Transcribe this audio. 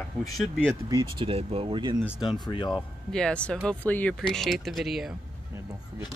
We should be at the beach today, but we're getting this done for y'all. Yeah, so hopefully you appreciate the video. Yeah, don't forget to